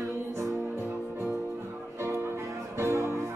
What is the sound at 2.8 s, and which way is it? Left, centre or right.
Music, right.